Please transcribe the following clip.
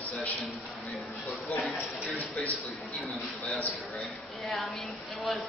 Possession. I mean, it was basically even with the basket, right? Yeah, I mean, it was.